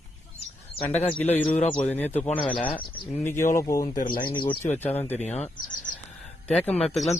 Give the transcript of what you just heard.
வெண்டைக்காய் கிலோ 20 ரூபா போகுது. நேற்று போன விலை. இன்னைக்கு எவ்வளோ போகும்னு தெரியல. இன்னைக்கு ஒடிச்சு வச்சாதான் தெரியும். தேக்க மரத்துக்குலாம்.